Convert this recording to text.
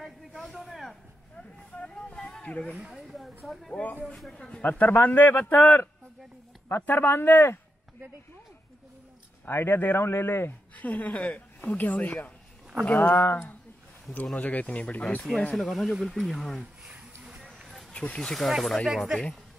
पत्थर बांध दे, पत्थर पत्थर बांध दे। आइडिया दे रहा हूँ, ले ले। हो गया, हो गया, हो गया। हाँ। दोनों जगह इतनी बड़ी गांठ। इसको ऐसे लगाना जो बिल्कुल यहाँ है। छोटी सी गांठ बनाई वहाँ पे।